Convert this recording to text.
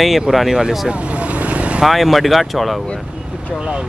नहीं है पुरानी वाले से। हाँ, ये मडगार्ड चौड़ा हुआ है। चौड़ा।